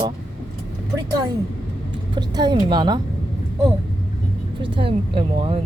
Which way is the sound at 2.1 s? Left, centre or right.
Centre.